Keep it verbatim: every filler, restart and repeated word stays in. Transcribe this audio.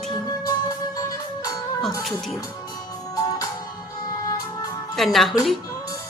দিও, পত্র দিও। আর না হলে।